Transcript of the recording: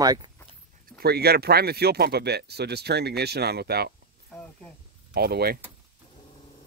Mike, you got to prime the fuel pump a bit, so just turn the ignition on without. Oh, okay. All the way.